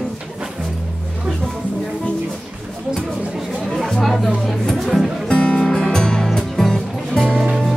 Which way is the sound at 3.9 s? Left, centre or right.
Centre.